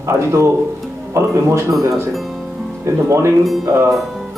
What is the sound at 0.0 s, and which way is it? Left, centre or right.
Speech, right.